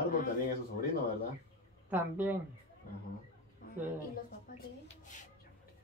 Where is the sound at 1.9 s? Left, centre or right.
Centre.